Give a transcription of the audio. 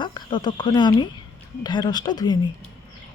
ততক্ষণে আমি ঢ্যাঁড়সটা ধুয়ে নিই।